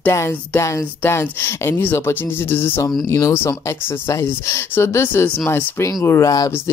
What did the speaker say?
dance, dance, dance, and use the opportunity to do some, you know, some exercises. So this is my spring roll wraps.